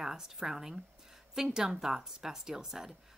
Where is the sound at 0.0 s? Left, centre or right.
Centre.